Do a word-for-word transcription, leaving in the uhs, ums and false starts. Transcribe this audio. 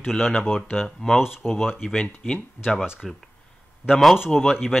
To learn about the mouse over event in JavaScript. The mouse over event.